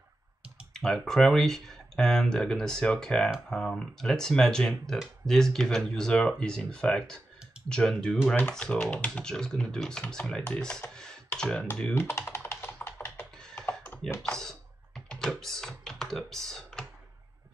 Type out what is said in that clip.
query, and they're going to say, okay, let's imagine that this given user is in fact John Doe, right? So they're just going to do something like this, John Doe, yep, yep, yep.